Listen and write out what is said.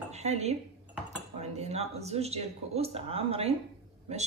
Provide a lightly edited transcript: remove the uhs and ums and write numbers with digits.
الحليب، وعندي هنا زوج ديال الكؤوس عامرين. ماشي.